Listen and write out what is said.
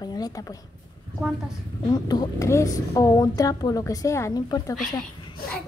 Pañoleta, pues. ¿Cuántas? Un, dos, tres, o un trapo, lo que sea, no importa lo que sea.